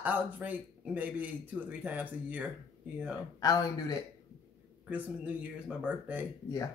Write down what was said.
I'll drink maybe 2 or 3 times a year, you know. I don't even do that. Christmas, New Year's, my birthday. Yeah.